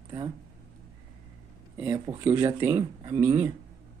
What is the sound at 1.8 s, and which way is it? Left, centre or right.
A man's voice, centre.